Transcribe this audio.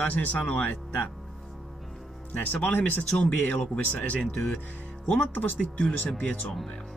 Taisin sanoa, että näissä vanhemmissa zombie-elokuvissa esiintyy huomattavasti tylsempiä zombeja.